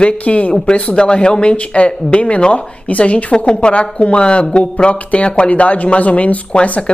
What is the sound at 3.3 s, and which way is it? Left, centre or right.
A woman's voice, left.